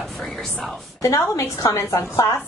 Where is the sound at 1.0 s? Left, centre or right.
Left.